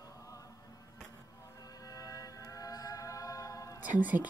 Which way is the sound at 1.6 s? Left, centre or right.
Left.